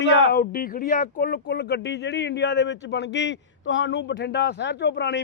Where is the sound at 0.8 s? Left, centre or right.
Left.